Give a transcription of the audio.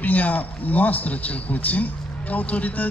Opinia noastră, cel puțin, că autoritățile.